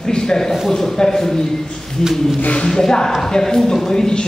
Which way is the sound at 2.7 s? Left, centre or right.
Centre.